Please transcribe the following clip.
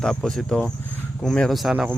Tapos ito, kung meron sana akong